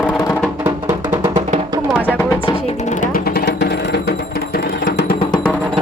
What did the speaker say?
খুব মজা করেছি সেই দিনটা।